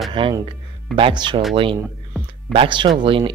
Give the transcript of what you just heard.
Hank Baxter Lynn. Baxter Lynn.